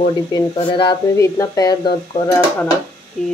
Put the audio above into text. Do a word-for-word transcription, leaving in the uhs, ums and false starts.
Body pain कर रहा है। रात में भी इतना पैर दर्द कर रहा था ना कि।